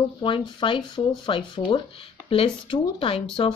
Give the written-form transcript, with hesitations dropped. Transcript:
0.5454 plus 2 times of